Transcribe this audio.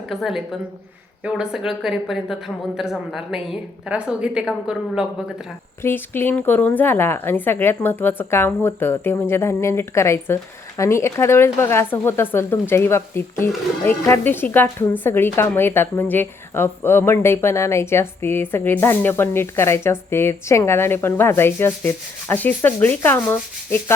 झाले, पण एवढं सगळं करेपर्यंत थांबून तर जमणार नाहीये. तर असं घेते काम करून, ब्लॉग बघत राहा. फ्रीज क्लीन करून झाला आणि सगळ्यात महत्त्वाचं काम होतं ते म्हणजे धान्य नीट करायचं. आणि एखाद्या वेळेस बघा असं होत असेल तुमच्याही बाबतीत की एखाद दिवशी गाठून सगळी कामं येतात, म्हणजे मंडई पण आणायची असते, सगळी धान्य पण नीट करायचे असते, शेंगादाणे पण भाजायचे असते, अशी सगळी कामं एका.